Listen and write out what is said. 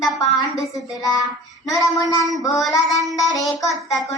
పాండు సుతుల నురమునన్ బోలదండరే కొత్త.